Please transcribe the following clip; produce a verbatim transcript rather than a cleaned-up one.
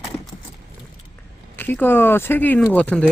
키가 세 개 있는 것 같은데.